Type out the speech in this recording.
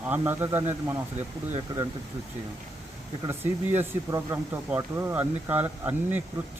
ఆ మెథడ్ అనేది మనం అసలు ఎప్పుడు ఎక్కడ ఇంట్రడ్యూస్ చేయం. ఇక్కడ సిబిఎస్ఈ ప్రోగ్రామ్తో పాటు అన్ని కృత్య.